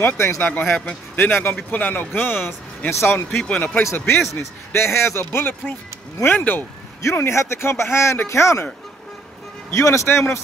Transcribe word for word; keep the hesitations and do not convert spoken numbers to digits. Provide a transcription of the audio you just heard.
One thing's not gonna happen. They're not gonna be pulling out no guns and assaulting people in a place of business that has a bulletproof window. You don't even have to come behind the counter. You understand what I'm saying?